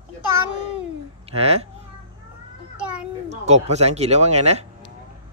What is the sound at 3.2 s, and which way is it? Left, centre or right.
Speech, right.